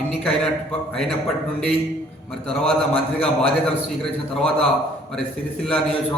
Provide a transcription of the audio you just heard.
ఎన్నిక అయినప్పటి నుండి మరి తర్వాత మంత్రిగా బాధ్యతలు స్వీకరించిన తర్వాత మరి సిరిసిల్ల నియోజకవర్గ.